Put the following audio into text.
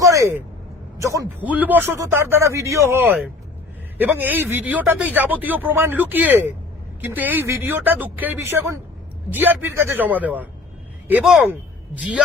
করে যখন ভুলবশত তার দ্বারা ভিডিও হয় এবং এই ভিডিওটাতেই যাবতীয় প্রমাণ লুকিয়ে, কিন্তু এই ভিডিওটা দুঃখের বিষয় এখন জিআরপির কাছে জমা দেওয়া এবং।